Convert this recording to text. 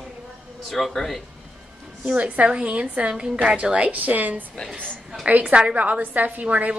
It's real great. You look so handsome. Congratulations. Thanks. Are you excited about all the stuff you weren't able